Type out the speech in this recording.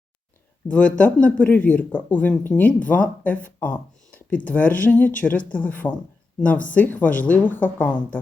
Двоетапна перевірка. Увімкніть 2FA підтвердження через телефон на всіх важливих акаунтах.